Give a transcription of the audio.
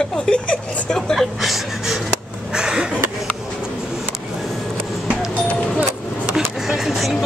What are you doing? Come on. Let's play some.